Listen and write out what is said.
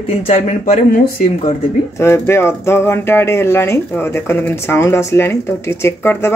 3-4 minute ପରେ ମୁଁ sim କରିଦେବି। ତ ଏବେ ଅଧଘଣ୍ଟା ଆଡ଼େ ହେଲାଣି। ତ ଦେଖନ୍ତୁ କେମିତି ସାଉଣ୍ଡ ଆସିଲାଣି। ତ ଟିକେ ଚେକ୍ କରିଦେବା।